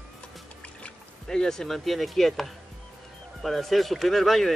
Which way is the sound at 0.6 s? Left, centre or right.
Centre.